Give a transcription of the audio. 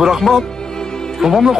Bırakmam. Babamla.